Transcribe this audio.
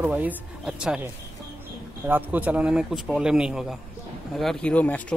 Wise अच्छा है, रात को चलाने में कुछ प्रॉब्लम नहीं होगा। अगर हीरो मैस्ट्रो।